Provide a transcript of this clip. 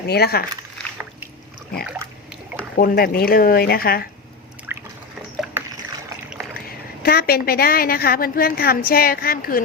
นี้แหละค่ะ เนี่ย คนแบบนี้เลยนะคะ ถ้าเป็นไปได้นะคะ เพื่อนๆทำแช่ข้ามคืน